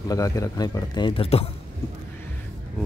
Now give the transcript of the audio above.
लगा के रखने पड़ते हैं इधर तो।